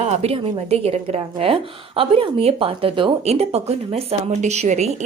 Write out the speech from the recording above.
அபிராமி வந்து இறங்குறாங்க. அபிராமியை பார்த்ததும் இந்த பக்கம் நம்ம சாமுண்டீஸ்வரி.